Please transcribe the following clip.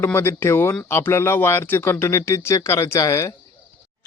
मध्ये ठेवून आपल्याला वायरची कंटिन्युटी चेक करायची आहे.